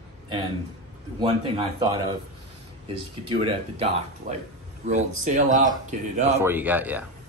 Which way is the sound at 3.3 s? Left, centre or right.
Centre.